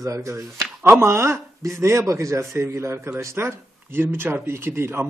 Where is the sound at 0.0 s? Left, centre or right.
Right.